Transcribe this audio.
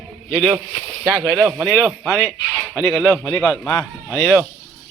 เร็วเร็วจ้าสวยเร็วมานี่เร็วมานี่มานี่กันเร็วมานี่ก่อนมามานี่เร็ว